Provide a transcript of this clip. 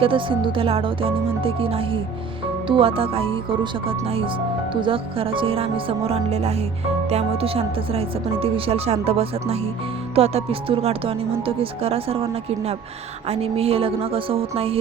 इतक्यातच सिंधू त्याला अडवते आणि म्हणते की नाही, तू आता काहीही करू शकत नाहीस, तुझा खरा चेहरा आम्ही समोर आणलेला आहे, त्यामुळे तू शांतच राहायचं. पण इथे विशाल शांत बसत नाही. तो आता पिस्तूल काढतो आणि म्हणतो की करा सर्वांना किडनॅप आणि मी हे लग्न कसं होत नाही हे.